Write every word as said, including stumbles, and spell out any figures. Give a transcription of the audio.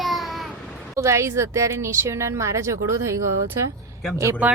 તો ગાઈઝ, અત્યારે નિશિવના ને મારા ઝઘડો થઈ ગયો છે. એ કેમ ઝઘડો? પણ.